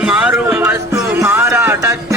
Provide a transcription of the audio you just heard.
ಮಾರುವ ವಸ್ತು ಮಾರಾಟಕ್ಕೆ.